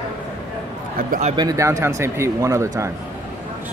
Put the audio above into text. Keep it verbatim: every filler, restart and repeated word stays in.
I've, I've been to downtown Saint Pete one other time.